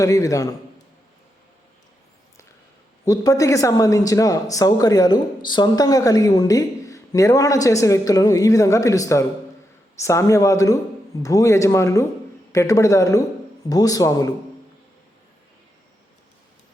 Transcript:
విధానం. ఉత్పత్తికి సంబంధించిన సౌకర్యాలు సొంతంగా కలిగి ఉండి నిర్వహణ చేసే వ్యక్తులను ఈ విధంగా పిలుస్తారు: సామ్యవాదులు, భూ యజమానులు, పెట్టుబడిదారులు, భూస్వాములు.